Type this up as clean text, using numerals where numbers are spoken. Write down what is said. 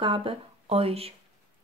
Euch.